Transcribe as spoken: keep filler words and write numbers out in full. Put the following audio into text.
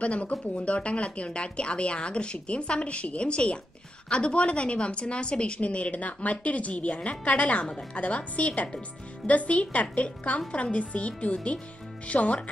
അപ്പൊ നമുക്ക് പൂന്തോട്ടങ്ങളൊക്കെ ഉണ്ടാക്കി അവയെ ആകർഷിക്കുകയും സംരക്ഷിക്കുകയും ചെയ്യാം. അതുപോലെ തന്നെ വംശനാശ ഭീഷണി നേരിടുന്ന മറ്റൊരു ജീവിയാണ് കടലാമകൾ അഥവാ sea turtles. The sea turtle come from the sea to the shore.